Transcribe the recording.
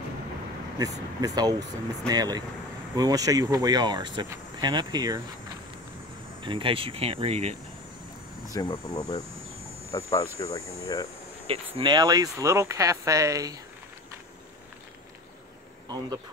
Miss Olson, Miss Nellie. We want to show you where we are. So pan up here, and in case you can't read it. Zoom up a little bit. That's about as good as I can get. It's Nellie's Little Cafe on the